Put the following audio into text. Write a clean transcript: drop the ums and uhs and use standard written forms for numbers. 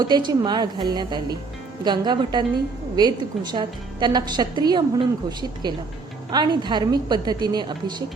मोत्याची माळ घालण्यात आली. गंगाभटांनी वेदघोषात त्यांना क्षत्रिय म्हणून घोषित केलं आणि धार्मिक पद्धतीने अभिषेक.